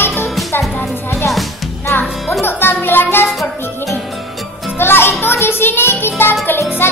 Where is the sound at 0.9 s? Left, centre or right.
Left.